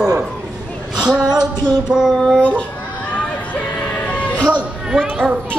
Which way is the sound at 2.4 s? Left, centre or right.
Left.